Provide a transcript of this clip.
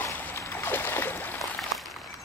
(no speech)